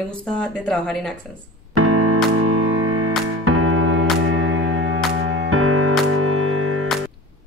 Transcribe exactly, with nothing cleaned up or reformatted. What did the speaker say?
Me gusta de trabajar en Axens.